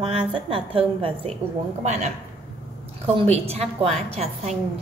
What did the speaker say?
Hoa rất là thơm và dễ uống các bạn ạ, không bị chát quá, trà xanh.